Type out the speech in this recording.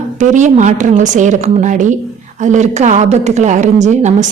பெரிய மாற்றங்கள் செய்யறதுக்கு முன்னாடி அதில் இருக்க ஆபத்துகளை அறிஞ்சு நம்ம.